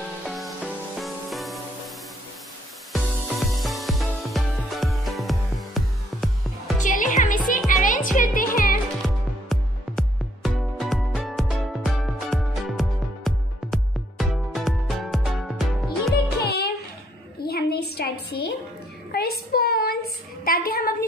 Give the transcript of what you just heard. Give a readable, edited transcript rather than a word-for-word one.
चलिए हम इसे अरेंज करते हैं। ये देखें, ये हमने इस टाइप से और स्पून्स, ताकि हम अपनी।